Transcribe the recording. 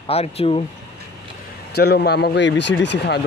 आर्चू, चलो मामा को ABCD सिखा दो।